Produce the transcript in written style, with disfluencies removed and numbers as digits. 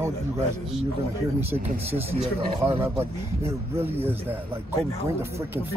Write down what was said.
You guys, you're going to hear me say consistency a whole lot, but it really is that. Like, Kobe, bring the freaking